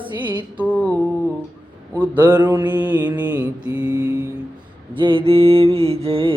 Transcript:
तू उद्धरुणी नीती. जय देवी जय.